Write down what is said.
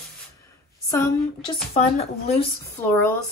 Some just fun loose florals.